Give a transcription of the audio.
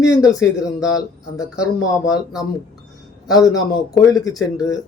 புண்ணியங்கள் செய்திருந்தால் அந்த கர்மாவால் அதாவது நாம் கோயிலுக்கு சென்று